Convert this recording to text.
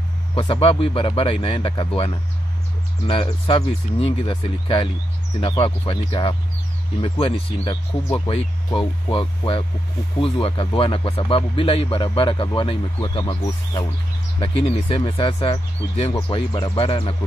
Kwa sababu hii barabara inaenda Kathwana na service nyingi za serikali zinafaa kufanyika hapo. Imekuwa ni shinda kubwa kwa ukuzi wa Kathwana, kwa sababu bila hii barabara Kathwana imekuwa kama ghost town. Lakini niseme sasa kujengwa kwa hii barabara na